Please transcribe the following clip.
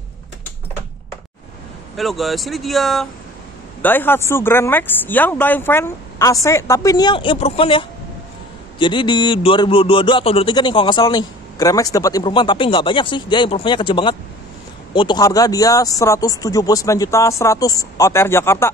Halo guys, ini dia Daihatsu Gran Max yang blind van AC, tapi ini yang improvement ya. Jadi di 2022 atau 2023 nih kalau nggak salah nih, Gran Max dapat improvement, tapi nggak banyak sih, dia improvementnya kecil banget. Untuk harga dia 179 juta 100 OTR Jakarta.